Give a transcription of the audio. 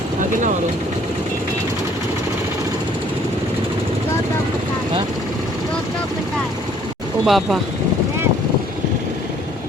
આ કેટલા વાળો? 250. હા? 250. ઓ બાપા.